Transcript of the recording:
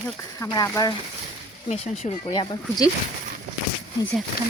হোক, আমরা আবার মিশন শুরু করি, আবার খুঁজি। এই যে একটা।